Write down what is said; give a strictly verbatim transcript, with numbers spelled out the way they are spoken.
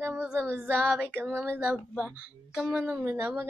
También puede ser.